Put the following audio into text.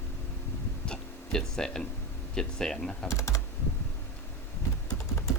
700,000 700,000นะครับ